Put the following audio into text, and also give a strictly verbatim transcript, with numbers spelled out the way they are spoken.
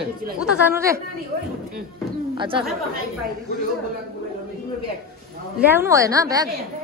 उता जानु रे। हजुर, ल्याउनु भएन ब्याग।